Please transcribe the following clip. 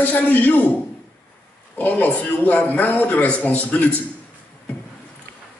Especially you, all of you who have now the responsibility.